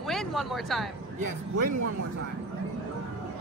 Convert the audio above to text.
Win one more time. Yes, win one more time.